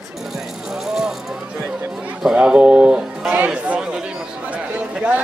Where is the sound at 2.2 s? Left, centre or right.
Centre.